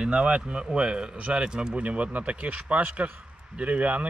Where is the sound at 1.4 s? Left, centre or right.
Right.